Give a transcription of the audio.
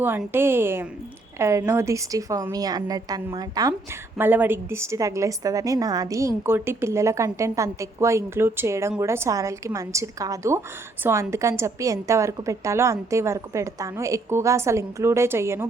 అంటే నో దిష్టి for me అన్నట్టు అనమాట. మళ్ళీ వాడికి దిష్టి తగిలేస్తుందని నాది. ఇంకోటి, పిల్లల కంటెంట్ అంత ఎక్కువ ఇంక్లూడ్ చేయడం కూడా ఛానల్కి మంచిది కాదు. సో అందుకని చెప్పి ఎంతవరకు పెట్టాలో అంతే వరకు పెడతాను. ఎక్కువగా అసలు ఇంక్లూడే చెయ్యను.